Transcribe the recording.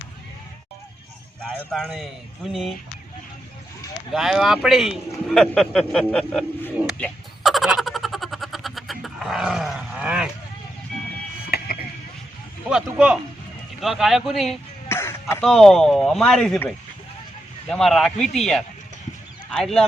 ગાયો તાણે કુની? ગાયો આપણી. લે. શું હતું કો? કીધું આ ગાયો કોની? આ તો અમારી છે ભાઈ. તમારે રાખવી હતી યાર. આ એટલે.